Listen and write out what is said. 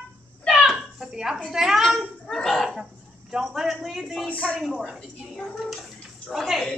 Put the apple down. Don't let it leave the cutting board. Okay.